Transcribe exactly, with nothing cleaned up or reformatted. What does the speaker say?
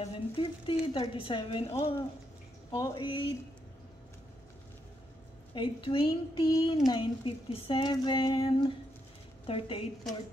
Seven fifty, thirty-seven oh eight, eight twenty, nine fifty-seven, thirty-eight forty.